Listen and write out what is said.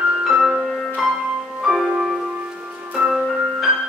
(no speech)